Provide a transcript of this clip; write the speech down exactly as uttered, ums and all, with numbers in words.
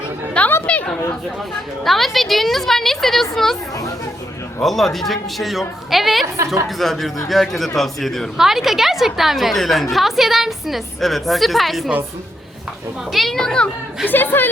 Damat Bey. Damat Bey, düğününüz var, ne hissediyorsunuz? Vallahi diyecek bir şey yok. Evet. Çok güzel bir duygu. Herkese tavsiye ediyorum. Harika, gerçekten mi? Çok eğlenceli. Tavsiye eder misiniz? Evet, herkes keyif Süpersiniz. alsın. Gelin hanım, bir şey söyle.